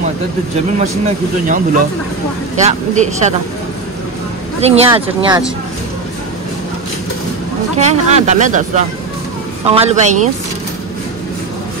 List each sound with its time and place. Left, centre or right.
0.7 s speech: right
2.6 s speech: right
4.6 s speech: centre
7.7 s speech: right